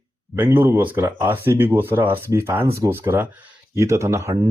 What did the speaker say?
ಬೆಂಗಳೂರಿಗೋಸ್ಕರ, RCBಗೋಸ್ಕರ, RCB ಫ್ಯಾನ್ಸ್ಗೋಸ್ಕರ ಈತ ತನ್ನ